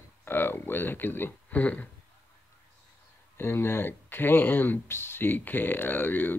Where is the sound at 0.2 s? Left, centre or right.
Left.